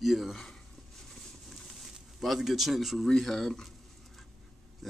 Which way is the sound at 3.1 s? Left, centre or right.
Centre.